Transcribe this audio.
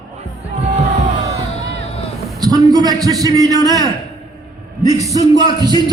1972년에 닉슨과 키신저.